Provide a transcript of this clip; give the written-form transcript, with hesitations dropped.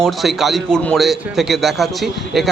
সেই কালীপুর মোড়ে থেকে দেখাচ্ছি।